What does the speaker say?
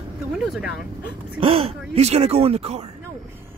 The windows are down. He's going to go in the car. No.